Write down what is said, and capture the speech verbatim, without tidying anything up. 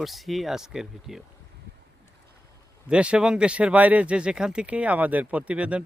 করছি আজকের ভিডিও। দেশ এবং দেশের বাইরে যে যেখান থেকেই আমাদের প্রতিবেদন।